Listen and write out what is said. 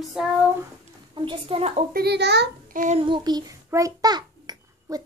So I'm just gonna open it up and we'll be right back with